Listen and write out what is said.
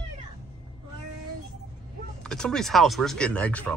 It's somebody's house. We're just getting eggs from.